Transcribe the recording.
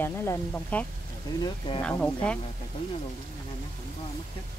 Nó lên bông khác. Tưới nước nở nụ khác. Tưới nó luôn nên nó không có mất chất.